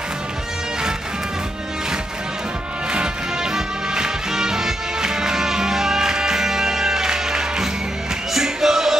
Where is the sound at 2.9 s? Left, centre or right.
Right.